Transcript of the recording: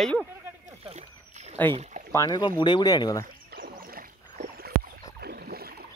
ହେଇଯିବ। ଏଇ ପାଣିରେ କ'ଣ ବୁଡ଼େଇ ବୁଡ଼େଇ ଆଣିବ ନା?